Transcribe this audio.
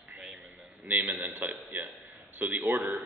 Name and then. Name and then type, yeah. So the order.